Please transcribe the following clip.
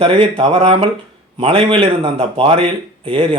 தவறாமல் மலை மேல் இருந்த அந்த பாறையில் ஏறி.